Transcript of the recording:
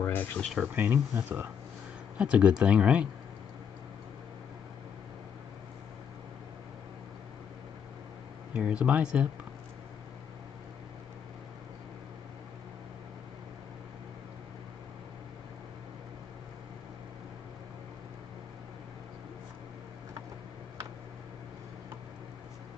I actually start painting. That's a good thing, right? Here's a bicep.